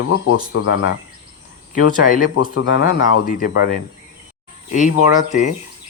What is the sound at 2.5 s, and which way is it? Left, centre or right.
Speech, left.